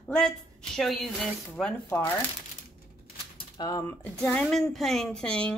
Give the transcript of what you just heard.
Let's show you this Runfar diamond painting.